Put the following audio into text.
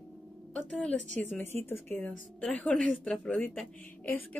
Otro de los chismecitos que nos trajo nuestra Afrodita es que